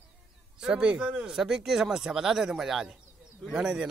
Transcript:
सभी की समस्या बता दे तुम आज घने दिन।